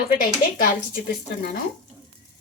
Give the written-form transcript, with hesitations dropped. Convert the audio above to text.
ఒకటైతే కాల్చి చూపిస్తున్నాను.